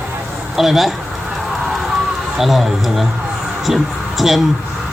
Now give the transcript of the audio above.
อร่อยไหม อร่อยใช่ไหมเค็มเค็ม。